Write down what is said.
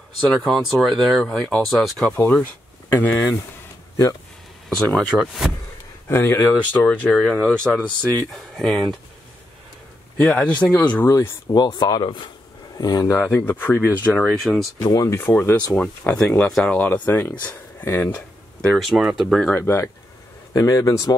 Center console right there, I think also has cup holders. And then, yep, that's like my truck. And then you got the other storage area on the other side of the seat. And yeah, I just think it was really well thought of. And I think the previous generations, the one before this one, I think left out a lot of things. And they were smart enough to bring it right back. They may have been small.